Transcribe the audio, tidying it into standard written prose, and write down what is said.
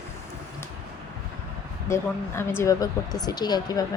দেখুন আমি যেভাবে করতেছি ঠিক একইভাবে।